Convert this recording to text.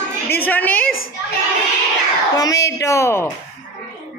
This one is tomato.